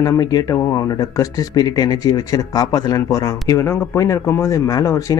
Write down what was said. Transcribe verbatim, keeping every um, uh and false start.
நம்ம கேட்டவும் அவனோட கஸ்ட் ஸ்பிரிட் எனர்ஜியை வச்சு அதை காப்பாத்தலான்னு போறான். இவனும் அங்க போய் இருக்கும்போது மேல ஒரு சீன்.